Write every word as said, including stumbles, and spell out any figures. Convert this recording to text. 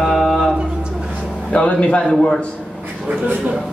Uh, let me find the words.